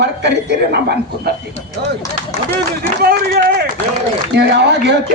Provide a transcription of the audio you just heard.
ಹೊರಗೆ ಕರಿತೀರಿ, ನಾ ಬಂದು ಕುಂದರ್ತೀನಿ. ನೀವು ಯಾವಾಗ ಹೇಳ್ತೀರಿ.